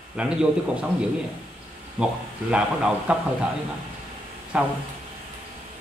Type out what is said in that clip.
Là nó vô tới cột sống dữ vậy. Một là bắt đầu cấp hơi thở cho nó xong.